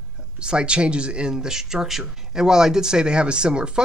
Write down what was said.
Slight changes in the structure. And while I did say they have a similar